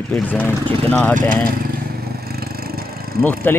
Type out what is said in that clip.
Lipids हैं, चिकनाहट हैं, मुख्तलिफ।